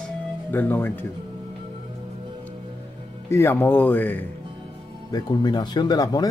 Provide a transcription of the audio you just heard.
Del 92. Y a modo de culminación de las monedas.